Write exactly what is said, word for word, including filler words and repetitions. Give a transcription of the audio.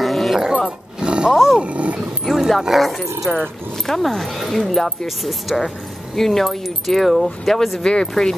Pup. Oh, you love your sister. Come on. You love your sister. You know you do. That was a very pretty.